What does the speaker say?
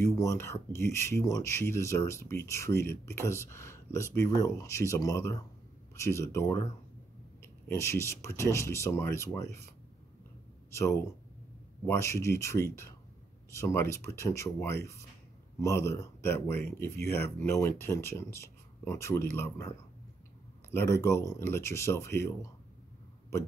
You want her, she deserves to be treated because, let's be real, she's a mother, she's a daughter, and she's potentially somebody's wife. So why should you treat somebody's potential wife, mother, that way if you have no intentions on truly loving her? Let her go and let yourself heal. But